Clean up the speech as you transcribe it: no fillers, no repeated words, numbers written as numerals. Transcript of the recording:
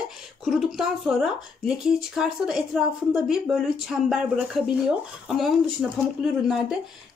Kuruduktan sonra lekeyi çıkarsa da etrafında bir böyle bir çember bırakabiliyor. Ama onun dışında pamuklu ürünlerde